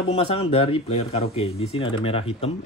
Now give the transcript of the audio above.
Pemasangan dari player karaoke. Di sini ada merah hitam.